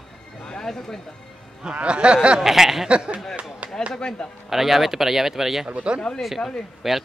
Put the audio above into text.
Ya eso cuenta. Ya eso cuenta. Ahora ya, vete para allá, vete para allá. ¿Al botón? Sí. Cable, cable. Ve al